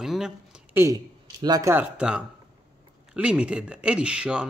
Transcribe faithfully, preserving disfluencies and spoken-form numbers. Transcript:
E la carta Limited Edition.